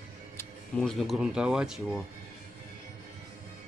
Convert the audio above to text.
Можно грунтовать его.